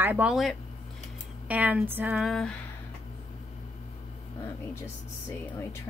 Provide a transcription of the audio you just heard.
Eyeball it. And let me just see. Let me turn.